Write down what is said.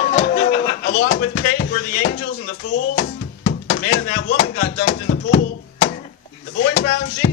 Along with Kate were the angels and the fools. The man and that woman got dunked in the pool. The boy found Jesus.